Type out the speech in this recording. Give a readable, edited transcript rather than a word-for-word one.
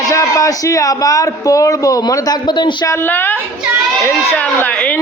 পাশাপাশি আবার পড়বো, মনে থাকবে তো ইনশাআল্লাহ? ইনশাআল্লাহ।